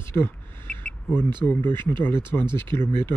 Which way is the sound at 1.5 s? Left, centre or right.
Left.